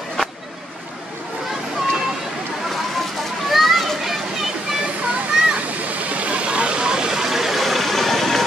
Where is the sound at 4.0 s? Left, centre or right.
Centre.